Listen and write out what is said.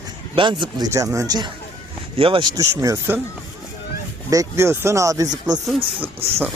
Ben zıplayacağım önce. Yavaş düşmüyorsun. Bekliyorsun abi zıplasın.